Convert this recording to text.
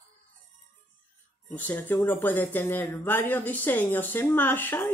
O sea que uno puede tener varios diseños en malla.